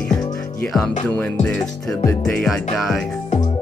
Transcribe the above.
Yeah, I'm doing this till the day I die.